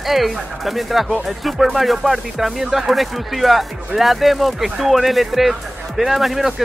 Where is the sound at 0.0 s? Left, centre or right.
Centre.